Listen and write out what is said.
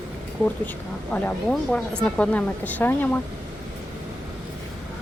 Курточка а-ля бомбер з накладними кишенями.